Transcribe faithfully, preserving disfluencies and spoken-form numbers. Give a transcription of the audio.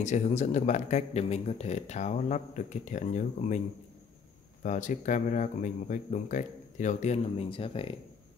Mình sẽ hướng dẫn cho các bạn cách để mình có thể tháo lắp được cái thẻ nhớ của mình vào chiếc camera của mình một cách đúng cách. Thì đầu tiên là mình sẽ phải.